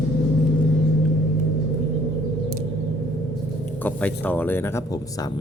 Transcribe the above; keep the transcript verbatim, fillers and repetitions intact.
ก็ไปต่อเลยนะครับผมสาม